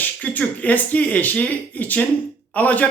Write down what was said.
Küçük eski eşi için alacak.